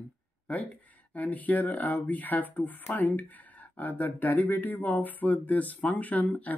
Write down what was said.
Right? And here we have to find the derivative of this function.